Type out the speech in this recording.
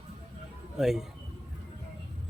এই।